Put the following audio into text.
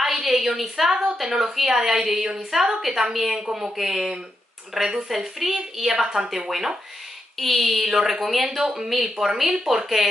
Aire ionizado, tecnología de aire ionizado, que también como que reduce el frizz y es bastante bueno. Y lo recomiendo 1000 por 1000 porque